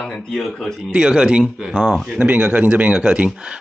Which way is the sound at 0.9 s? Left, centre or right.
Centre.